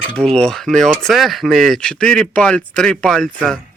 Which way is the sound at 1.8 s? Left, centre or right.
Centre.